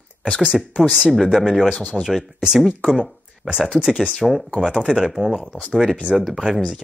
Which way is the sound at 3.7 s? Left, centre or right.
Centre.